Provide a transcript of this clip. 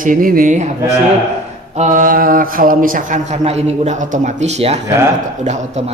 Sini nih apa sih? Kalau misalkan karena ini udah otomatis ya, udah otomatis.